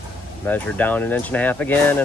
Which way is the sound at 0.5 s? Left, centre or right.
Centre.